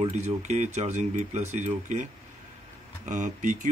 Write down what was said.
Volt is okay, charging B plus is okay. PQ.